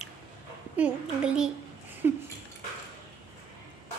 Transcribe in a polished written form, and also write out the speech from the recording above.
Geli.